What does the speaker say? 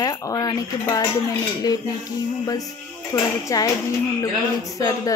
और आने के बाद मैंने लेट नहीं की हूँ, बस थोड़ा सा चाय दी हूँ उन लोगों ने, सर।